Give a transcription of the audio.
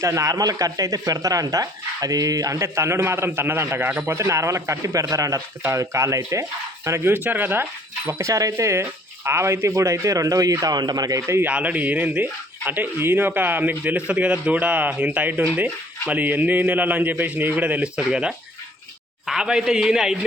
ఇట్లా నార్మల్ కట్టి అయితే పెడతారంట. అది అంటే తన్నుడు మాత్రం తన్నదంట, కాకపోతే నార్మల్గా కట్టి పెడతారంట కాళ్ళు అయితే. మనకు చూసినారు కదా, ఒక్కసారి అయితే ఆవైతే ఇప్పుడు అయితే రెండవ ఈత అంట మనకైతే. ఆల్రెడీ ఈనింది. అంటే ఈయన ఒక మీకు తెలుస్తుంది కదా, దూడ ఇంత హైట్ ఉంది, మళ్ళీ ఎన్ని నెలలు అని చెప్పేసి నీకు కూడా తెలుస్తుంది కదా. ఆవైతే ఈయన 5.